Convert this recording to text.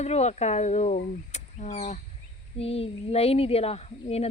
ಅಕ್ಕ ಅದು ಈ ಲೈನ್ ಇದೆಯಲ್ಲ, ಏನದು?